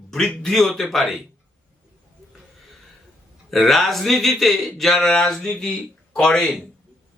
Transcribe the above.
বৃদ্ধি হতে পারে। রাজনীতিতে যারা রাজনীতি করেন,